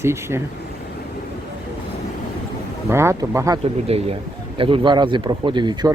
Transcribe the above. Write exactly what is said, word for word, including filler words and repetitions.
Січня. Багато, багато людей є. Я тут два рази проходив і вчора.